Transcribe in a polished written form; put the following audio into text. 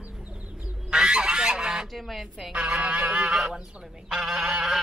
I'm just going around doing my own thing, and I've got all these little ones following me.